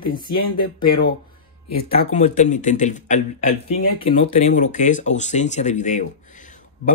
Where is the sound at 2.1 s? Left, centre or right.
Centre.